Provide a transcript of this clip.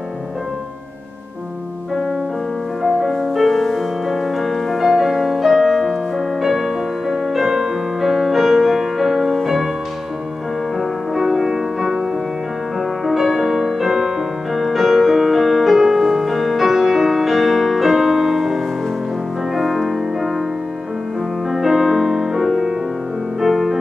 (no speech)